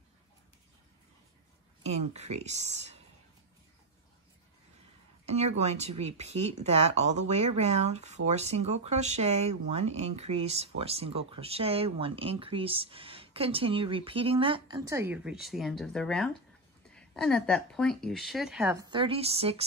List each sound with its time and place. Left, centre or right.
1.8 s speech: right
5.2 s speech: right